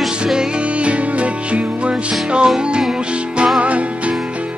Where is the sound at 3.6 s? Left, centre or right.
Right.